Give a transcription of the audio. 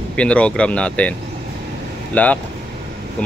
Pinrogram natin. Lock.